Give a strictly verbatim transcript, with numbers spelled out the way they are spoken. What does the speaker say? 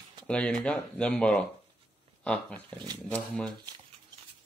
Αλλά γενικά δεν μπορώ. Α, όχι, εδώ έχουμε.